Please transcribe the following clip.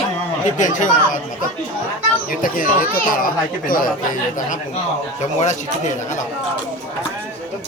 Tib pliag ntshe mas tuaj, yuav tag kis yuav tuaj tas los, tuaj ces yuav rov qab mus, cov muaj dab tsi tib neeg rov qab los.